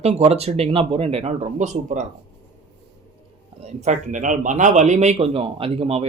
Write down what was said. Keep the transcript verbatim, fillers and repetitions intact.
குறைச்சிட்டிங்கன்னா போதும், இன்றைய நாள் ரொம்ப சூப்பராக இருக்கும். இன்ஃபேக்ட் இந்த நாள் மன வலிமை கொஞ்சம் அதிகமாகவே.